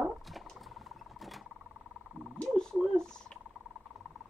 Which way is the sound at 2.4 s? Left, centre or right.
Centre.